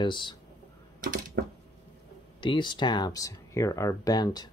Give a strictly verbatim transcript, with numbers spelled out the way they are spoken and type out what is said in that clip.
Is these tabs here are bent.